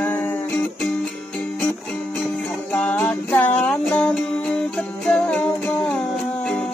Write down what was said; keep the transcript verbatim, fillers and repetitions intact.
Kanan ketawa.